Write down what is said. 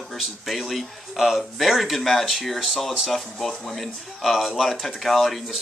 Versus Bayley. Very good match here. Solid stuff from both women. A lot of technicality in this.